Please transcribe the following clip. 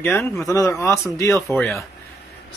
Again with another awesome deal for you.